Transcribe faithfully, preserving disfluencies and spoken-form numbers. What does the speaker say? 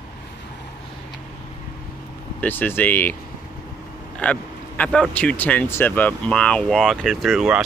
This is a, a about two tenths of a mile walk here through.